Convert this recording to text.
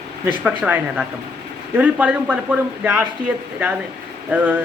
നിഷ്പക്ഷരായ നേതാക്കന്മാർ. ഇവരിൽ പലരും പലപ്പോഴും രാഷ്ട്രീയ